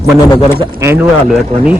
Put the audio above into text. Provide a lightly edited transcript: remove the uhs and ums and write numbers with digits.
लोकमान्य नगरच्या एंडवर आलोय आता मी.